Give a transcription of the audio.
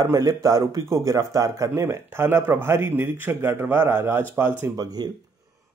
में लिप्त आरोपी को गिरफ्तार करने में थाना प्रभारी निरीक्षक गाडरवारा राजपाल सिंह बघेल,